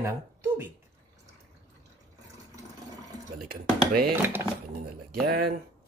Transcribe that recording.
Ng tubig. Balik ang takre sa kanyang lalagyan.